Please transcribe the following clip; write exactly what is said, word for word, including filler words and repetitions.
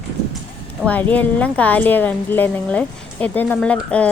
വഴിയെല്ലാം കാലിയാണ്, കണ്ടില്ലേ നിങ്ങൾ? ഇത് നമ്മളെ.